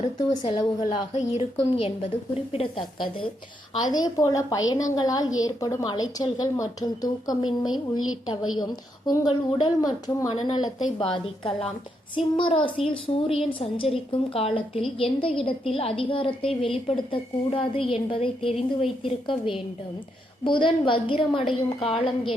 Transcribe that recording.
மருத்துவ செலவுகளாக இருக்கும் என்பது குறிப்பிடத்தக்கது. அதேபோல பயணங்களால் ஏற்படும் அலைச்சல்கள் மற்றும் தூக்கமின்மை உள்ளிட்டவையும் உங்கள் உடல் மற்றும் மனநலத்தை பாதிக்கலாம். சிம்ம ராசியில் சூரியன் சஞ்சரிக்கும் காலத்தில் எந்த இடத்தில் அதிகாரத்தை வெளிப்படுத்தக்கூடாது என்பதை தெரிந்து வைத்திருக்க வேண்டும். புதன் வக்கிரமடையும் காலம்.